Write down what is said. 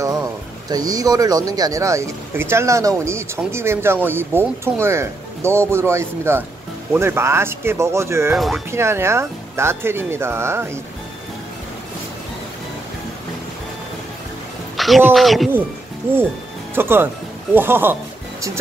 자, 이거를 넣는 게 아니라 여기 잘라놓은 이 전기뱀장어 이 몸통을 넣어보도록 하겠습니다. 오늘 맛있게 먹어줄 우리 피라냐 나텔입니다. 우와, 오, 잠깐, 와, 진짜.